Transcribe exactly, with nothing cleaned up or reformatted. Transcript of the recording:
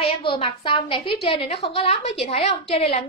Em vừa mặc xong này, phía trên này nó không có lót mấy chị thấy không? Trên đây là.